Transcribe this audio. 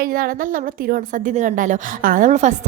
കഴിഞ്ഞതാണ്. എന്നാൽ നമ്മുടെ തിരുവോണ സദ്യ എന്ന് കണ്ടാലോ. നമ്മൾ ഫസ്റ്റ്.